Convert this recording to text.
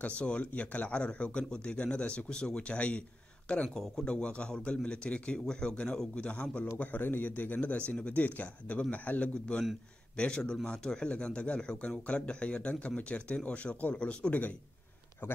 Sool iyo kala carar xoogan oo deegaanadaasi kusoo wajahay. Qaranka oo ku dhawaaqa howlgal militari kii ugu xooganaa oo guud ahaanba looga xoreynayo deegaanadaasi nabadeedka. Haddaba maxaa la gudboon beesha Dhulmahanto oo xilligan dagaal xoogan uu kala dhexeeya dhanka Majeerteen oo shirqool culus u dhigay?